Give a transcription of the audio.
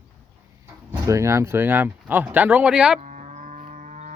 สวยงามสวยงาม เอาจานรงสวัสดีครับ